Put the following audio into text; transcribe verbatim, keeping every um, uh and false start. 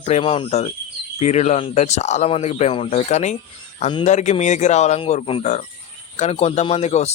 ప్రేమ ఉంటుంది. పీరీలు అంటే చాలామందికి ప్రేమ ఉంటుంది. కానీ అందరికీ మీదకి రావాలని కోరుకుంటారు. కానీ కొంతమందికి వస్తుంది.